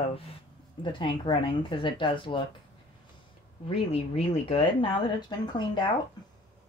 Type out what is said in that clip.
Of the tank running, because it does look really, really good now that it's been cleaned out.